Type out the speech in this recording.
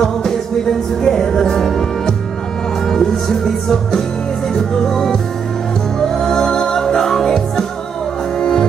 Long as we've been together, it should be so easy to do. Oh, don't get so.